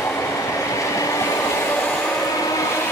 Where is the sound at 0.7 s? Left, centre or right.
Left.